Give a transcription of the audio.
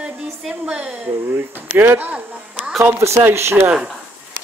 December. Very good. Conversation.